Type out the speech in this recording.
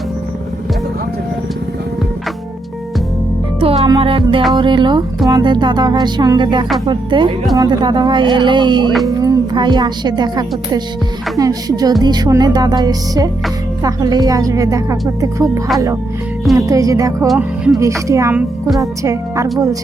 তো আমার এক দেওর এলো তোমাদের দাদাভাইয়ের সঙ্গে দেখা করতে। তোমাদের দাদাভাই এলেই ভাই আসে দেখা করতে, যদি শোনে দাদা এসছে তাহলেই আসবে দেখা করতে, খুব ভালো। তো এই যে দেখো বৃষ্টি আম কুড়াচ্ছে আর বলছে।